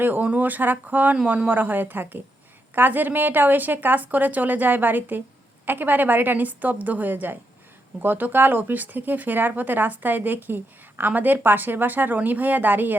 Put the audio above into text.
অনুও সারাক্ষণ মনমরা হয়ে থাকে। কাজের মেয়েটাও এসে কাজ করে চলে যায় বাড়িতে। একেবারে বাড়িটা নিস্তব্ধ হয়ে যায়। গতকাল অফিস থেকে ফেরার পথে রাস্তায় দেখি আমাদের পাশের বাসার রনি ভাইয়া দাঁড়িয়ে।